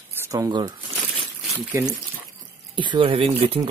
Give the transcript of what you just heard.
Stronger. You can, if you are having breathing.